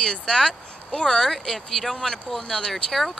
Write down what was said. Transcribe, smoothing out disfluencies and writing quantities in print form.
Is that, or if you don't want to pull another tarot